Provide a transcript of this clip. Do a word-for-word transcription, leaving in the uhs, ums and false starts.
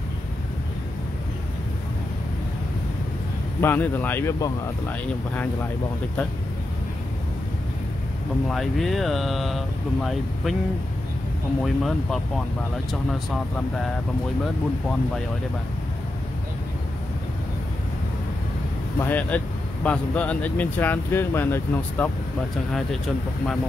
បាទនេះតម្លៃវាបងតម្លៃខ្ញុំបង្ហាញតម្លៃបងបន្តិចទៅតម្លៃវាតម្លៃពេញប្រាំមួយម៉ឺនប្រាំពីរពាន់បាទឥឡូវចុះនៅសល់ត្រឹមតែប្រាំមួយម៉ឺនបួនពាន់ប្រាំបីរយទេបាទបាទ N X បាទសំដៅ N X មានច្រើនគ្រឿងបាទនៅក្នុង stock បាទចឹងហើយតិជនពុកម៉ែ។